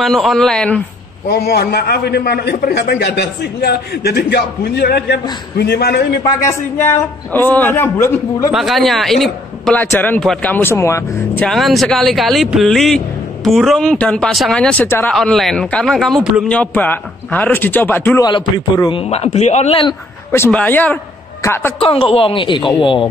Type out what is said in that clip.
Manuk online. Oh, mohon maaf, ini manuknya ternyata nggak ada sinyal, jadi nggak bunyi ya, dia bunyi manuk ini pakai sinyal. Oh. Sinyalnya bulat-bulat. Makanya ini pelajaran buat kamu semua. Jangan sekali-kali beli burung dan pasangannya secara online karena kamu belum nyoba. Harus dicoba dulu kalau beli burung. Beli online wis bayar gak teko kok wonge. Eh, kok wong.